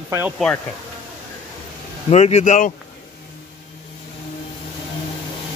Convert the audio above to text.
Rafael Porca. No erguidão.